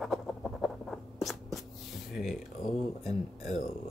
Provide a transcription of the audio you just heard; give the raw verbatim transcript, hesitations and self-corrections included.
Okay, O and L.